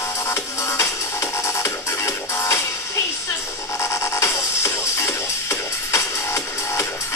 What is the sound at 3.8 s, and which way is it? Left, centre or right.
Music, left.